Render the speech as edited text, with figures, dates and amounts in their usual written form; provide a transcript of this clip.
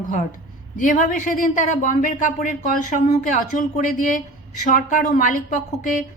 ঘট। যেভাবে সেদিন তারা বম্বের কাপড়ের কলসমূহকে অচল করে দিয়ে সরকার ও মালিকপক্ষকে